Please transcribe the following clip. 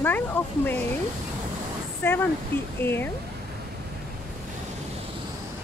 9 of May, 7 p.m.